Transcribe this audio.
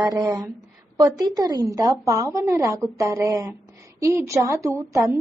ಪತಿತರಿಂದ ಪಾವನರಾಗುತ್ತಾರೆ. ಈ ಜಾದು ತಂದೆ.